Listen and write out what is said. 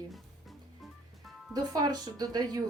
До фаршу додаю